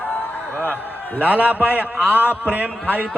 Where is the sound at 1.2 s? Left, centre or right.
Right.